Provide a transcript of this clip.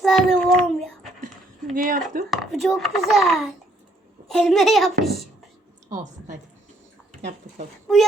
Olmuyor. Ne yaptın? Bu çok güzel. Elime yapış. Olsun hadi. Yap bakalım. Bu.